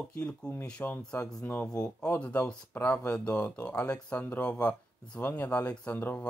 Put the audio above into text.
Kilku miesiącach znowu oddał sprawę do Aleksandrowa. Dzwonię do Aleksandrowa.